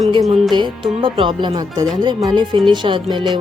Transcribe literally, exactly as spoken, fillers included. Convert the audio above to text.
ನಮಗೆ ಮುಂದೆ ತುಂಬ ಪ್ರಾಬ್ಲಮ್ ಆಗ್ತದೆ. ಅಂದರೆ ಮನೆ ಫಿನಿಶ್ ಆದಮೇಲೆ.